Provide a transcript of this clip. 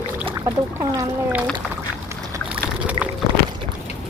ปลาดุกทั้งนั้นเลย